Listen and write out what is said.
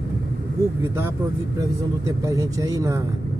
Google, dá a previsão do tempo pra gente aí na.